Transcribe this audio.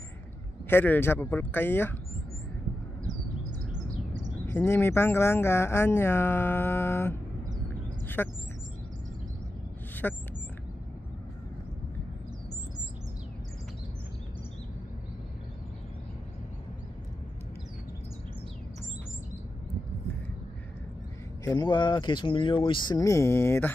해를 잡아볼까요? 해님이 반가 반가 안녕. 샥 샥. 해무가 계속 밀려오고 있습니다.